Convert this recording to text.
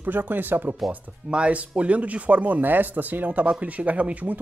Por já conhecer a proposta. Mas olhando de forma honesta, assim, ele é um tabaco que ele chega realmente muito